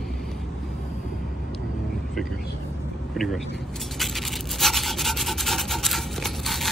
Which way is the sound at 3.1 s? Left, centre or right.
Centre.